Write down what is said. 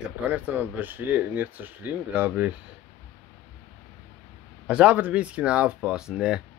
Ich glaube gar nicht so schlimm, glaube ich. Also einfach ein bisschen aufpassen, ne?